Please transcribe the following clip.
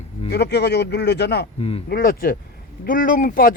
이렇게 해가지고 누르잖아. 눌렀지. 누르면 빠져.